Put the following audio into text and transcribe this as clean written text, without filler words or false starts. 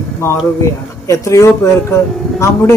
മാറുകയാണ്. എത്രയോ പേർക്ക് നമ്മുടെ